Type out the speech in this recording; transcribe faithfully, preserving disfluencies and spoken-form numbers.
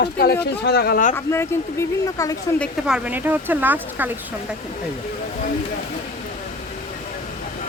Collection সাদা colour. আপনারা কিন্তু বিভিন্ন কালেকশন দেখতে পারবেন। এটা হচ্ছে লাস্ট কালেকশন, দেখেন। এই যে।